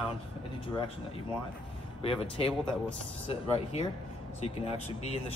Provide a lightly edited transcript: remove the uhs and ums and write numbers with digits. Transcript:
Any direction that you want. We have a table that will sit right here, so you can actually be in the